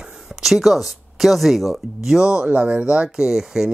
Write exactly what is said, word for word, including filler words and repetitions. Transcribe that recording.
Chicos, ¿qué os digo? Yo la verdad que genial.